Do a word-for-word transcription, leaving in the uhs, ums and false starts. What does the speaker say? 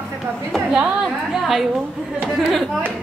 Ja, hallo.